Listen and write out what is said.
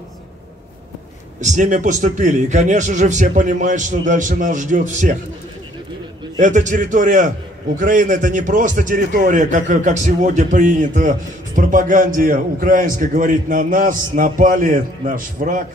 С ними поступили. И, конечно же, все понимают, что дальше нас ждет всех. Эта территория Украины, это не просто территория, как сегодня принято в пропаганде украинской говорить: на нас напали, наш враг.